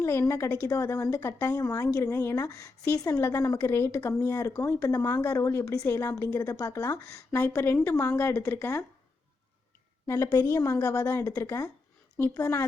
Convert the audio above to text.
என்ன கிடைக்குதோ அதை வந்து கட்டாயம் வாங்கிருங்க. ஏன்னா சீசனில் தான் நமக்கு ரேட்டு கம்மியாக இருக்கும். இப்போ இந்த மாங்காய் ரோல் எப்படி செய்யலாம் அப்படிங்கிறத பார்க்கலாம். நான் இப்போ 2 மாங்காய் எடுத்திருக்கேன். நல்ல பெரிய மாங்காவாக தான் எடுத்திருக்கேன். இப்போ நான்